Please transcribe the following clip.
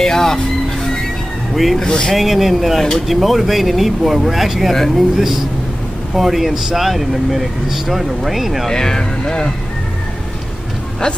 Off. We're hanging in, we're demotivating in Ybor. We're actually gonna have to move this party inside in a minute because it's starting to rain out here. Yeah, I know. That's